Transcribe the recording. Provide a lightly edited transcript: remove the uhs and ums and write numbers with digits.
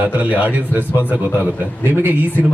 ಅದರಲ್ಲಿ audience response ಗೊತ್ತಾಗುತ್ತೆ ನಿಮಗೆ ಈ ಸಿನಿಮಾ.